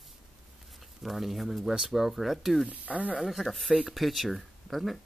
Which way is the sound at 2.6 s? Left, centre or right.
Right.